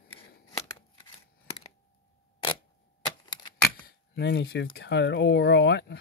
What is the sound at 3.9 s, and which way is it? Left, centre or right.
Speech, left.